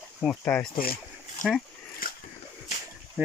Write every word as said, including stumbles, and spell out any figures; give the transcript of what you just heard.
¿Cómo está esto? ¿Eh?